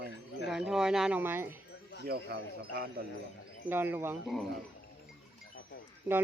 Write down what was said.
ดอนทอยนาหนองไม้ เลี้ยวเข้าสะพานดอนหลวง ดอนหลวง ดอน